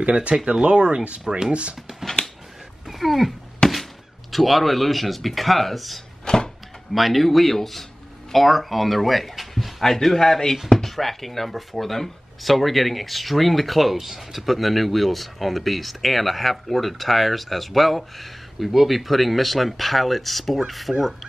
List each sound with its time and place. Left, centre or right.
0.0 s speech: right
2.9 s speech: centre
3.6 s thunk: left
4.3 s speech: centre
6.2 s a sound: left
6.9 s speech: centre
9.8 s a man's voice: centre